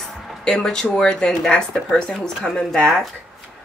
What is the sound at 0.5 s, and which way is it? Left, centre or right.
Speech, centre.